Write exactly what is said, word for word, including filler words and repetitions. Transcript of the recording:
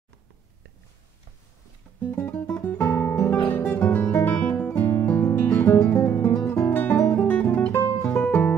(no speech)